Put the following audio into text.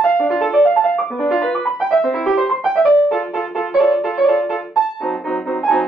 (no speech)